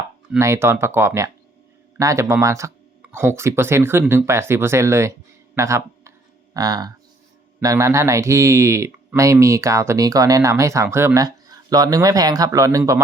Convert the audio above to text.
ในตอนประกอบเนี่ย น่าจะประมาณสัก 60%ขึ้นถึง 80%เลยนะครับ ดังนั้นถ้าไหนที่ไม่มีกาวตัวนี้ก็แนะนำให้สั่งเพิ่มนะ หลอดหนึ่งไม่แพงครับ หลอดหนึ่งประมาณ